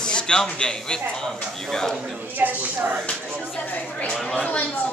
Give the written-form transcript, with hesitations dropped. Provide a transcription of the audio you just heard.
Scum game. It's on. You got it. You gotta show. 2 sets of 3.